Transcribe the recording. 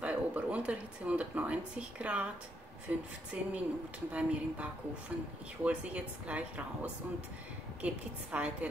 Bei Ober- und Unterhitze 190 Grad, 15 Minuten bei mir im Backofen. Ich hole sie jetzt gleich raus und gebe die zweite